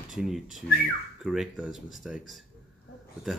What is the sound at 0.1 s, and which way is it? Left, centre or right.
Speech, centre.